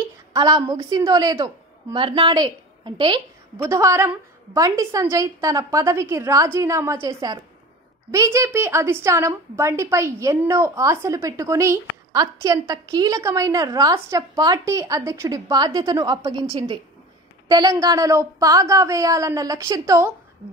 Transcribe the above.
అలా ముగిసిందో లేదో మర్నాడే అంటే బుధవారం బండి సంజయ్ తన పదవికి రాజీనామా చేశారు. బీజేపీ అధిష్టానం బండిపై ఎన్నో ఆశలు పెట్టుకుని అత్యంత కీలకమైన రాష్ట్ర పార్టీ అధ్యక్షుడి బాధ్యతను అప్పగించింది. తెలంగాణలో పాగా వేయాలన్న లక్ష్యంతో.